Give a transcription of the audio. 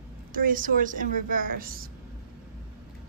Three Swords in reverse.